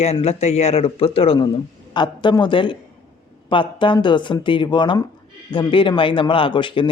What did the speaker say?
തയ്യാറെടുപ്പ് തുടങ്ങുന്നു. അത്തം മുതൽ 10-ാം ദിവസം തിരുവോണം ഗംഭീരമായി നമ്മൾ ആഘോഷിക്കുന്നു.